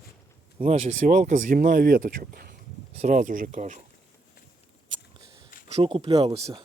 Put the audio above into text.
Значить, сівалка з гімна і веточок. Сразу же кажу. Що куплялося?